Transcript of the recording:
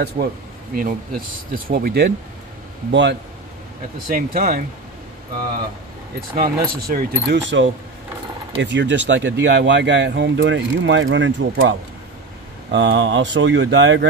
That's what, you know, that's what we did. But at the same time, it's not necessary to do so. If you're just like a DIY guy at home doing it, you might run into a problem. I'll show you a diagram.